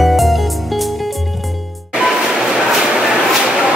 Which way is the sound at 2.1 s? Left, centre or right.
Centre.